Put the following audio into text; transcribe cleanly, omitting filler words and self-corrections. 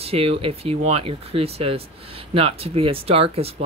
Too, if you want your cruces not to be as dark as